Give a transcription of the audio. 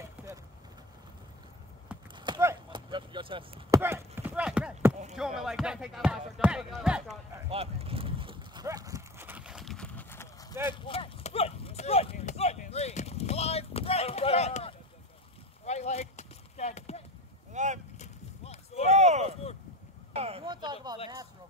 Dead. Right. Yep, you got chest. Right. Right. Right. Two on my leg. Don't take that last shot. Don't take that last shot. Left. Right. Dead. Right. Right. Right. 3. Alive. Right. Right. Right leg. Dead. Alive. 1. 4. 4. You want to talk about natural?